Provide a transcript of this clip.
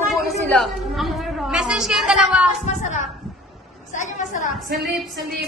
Na sila. Message kayo dalawa. Mas masarap. Saan yung masarap? Sa lip, sa lip.